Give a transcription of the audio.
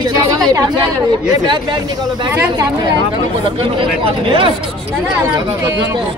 Bag निकालो, bag.